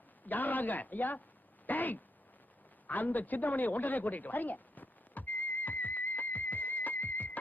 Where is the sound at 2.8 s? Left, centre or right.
Left.